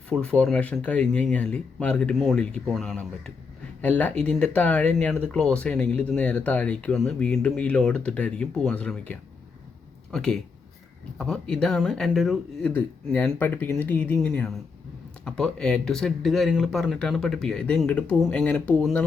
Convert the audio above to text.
Full formation കഴിഞ്ഞ് കഴിഞ്ഞാൽ market മുകളിലേക്ക് പോകണ കാണാൻ പറ്റും. അല്ല, ഇതിന്റെ താഴെ തന്നെയാണ് ഇത് ക്ലോസ് ചെയ്യണമെങ്കിൽ ഇത് നേരെ താഴേക്ക് വന്ന് വീണ്ടും ഈ ലോ എടുത്തിട്ടായിരിക്കും പോകാൻ ശ്രമിക്കുക. ഓക്കെ, അപ്പോൾ ഇതാണ് എന്റെ ഒരു ഇത്, ഞാൻ പഠിപ്പിക്കുന്ന രീതി ഇങ്ങനെയാണ്. അപ്പോൾ A to Z കാര്യങ്ങൾ പറഞ്ഞിട്ടാണ് പഠിപ്പിക്കുക. ഇത് എങ്ങോട്ട് പോവും, എങ്ങനെ പോവും എന്നുള്ള.